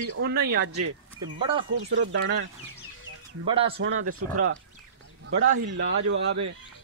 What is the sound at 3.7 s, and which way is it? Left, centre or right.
Speech, right.